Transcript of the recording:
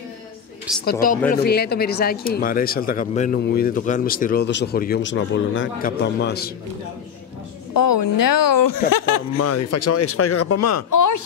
Κοτόπουλο, φιλέτο, μυριζάκι. Μ' αρέσει, αλλά το αγαπημένο μου είναι, το κάνουμε στη Ρόδο, στο χωριό μου, στον Απόλλωνα, καπαμάς. Oh no! Καπαμά. Έχεις φάει καπαμά; Όχι.